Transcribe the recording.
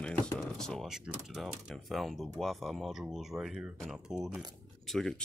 The inside, so I stripped it out and found the Wi-Fi module was right here, and I pulled it, took it.